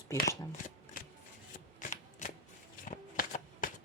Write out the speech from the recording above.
Успішним.